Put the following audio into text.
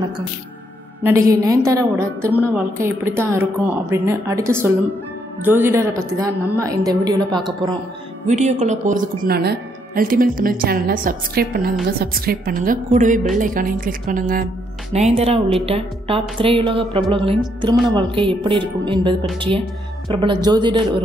வணக்கம். நடிகை நயன்தாராவோட திருமண வாழ்க்கை இப்படி தான் இருக்கும் அப்படின்னு அடித்து சொல்லும் ஜோதிடரை பற்றி தான் நம்ம இந்த வீடியோவில் பார்க்க போகிறோம். வீடியோக்குள்ளே போகிறதுக்கு முன்னால் அல்டிமேட் தமிழ் சேனலை சப்ஸ்கிரைப் பண்ணாதவங்க சப்ஸ்கிரைப் பண்ணுங்கள், கூடவே பெல் ஐக்கானையும் கிளிக் பண்ணுங்கள். நயன்தாரா உள்ளிட்ட டாப் திரையுலக பிரபலங்களின் திருமண வாழ்க்கை எப்படி இருக்கும் என்பது பற்றிய பிரபல ஜோதிடர் ஒரு